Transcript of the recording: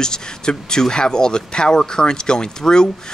To have all the power currents going through.